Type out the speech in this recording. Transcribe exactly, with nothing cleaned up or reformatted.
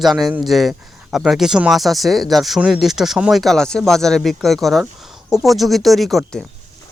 জানেন যে আপনার কিছু মাছ আছে যার সুনির্দিষ্ট সময়কাল আছে বাজারে বিক্রয় করার উপযোগী তৈরি করতে।